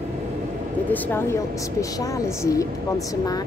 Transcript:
Dit is wel heel speciale zeep, want ze maken.